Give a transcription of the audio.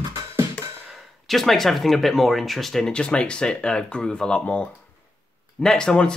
Just makes everything a bit more interesting. It just makes it groove a lot more. Next, I wanted to